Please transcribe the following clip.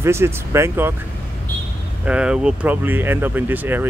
Visits Bangkok will probably end up in this area.